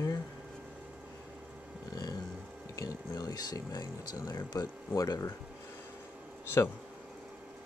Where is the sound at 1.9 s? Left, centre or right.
Left.